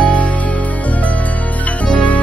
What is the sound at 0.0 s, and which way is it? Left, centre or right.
Music, left.